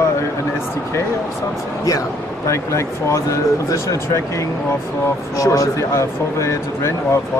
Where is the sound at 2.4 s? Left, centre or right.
Left.